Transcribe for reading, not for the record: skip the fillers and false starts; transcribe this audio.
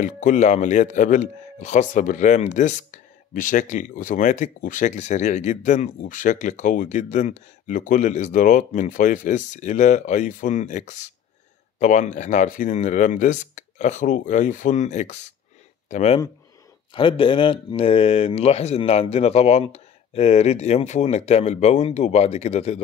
كل عمليات ابل الخاصة بال RAM disk بشكل اوتوماتيك وبشكل سريع جدا وبشكل قوي جدا لكل الإصدارات من 5S إلى iPhone X. طبعا إحنا عارفين ان ال RAM disk اخره iPhone X. تمام. هنبدأ هنا نلاحظ ان عندنا طبعا read info، انك تعمل bound وبعد كده تقدر.